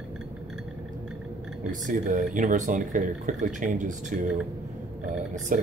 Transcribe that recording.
We see the universal indicator quickly changes to an acidic.